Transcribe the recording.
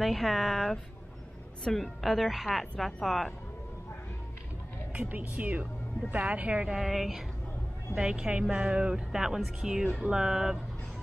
They have some other hats that I thought could be cute. The Bad Hair Day, Vacay Mode, that one's cute. Love.